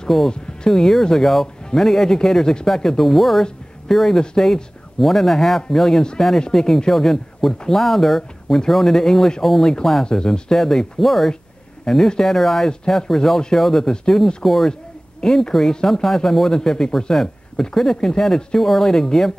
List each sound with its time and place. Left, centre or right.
0.1 s speech: centre
10.0 s speech: centre
12.6 s speech: centre
14.7 s speech: centre